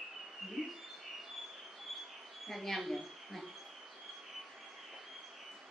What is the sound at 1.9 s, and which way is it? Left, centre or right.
Train, centre.